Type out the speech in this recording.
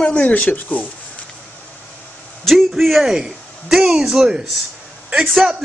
Leadership School. GPA, Dean's List, accepted.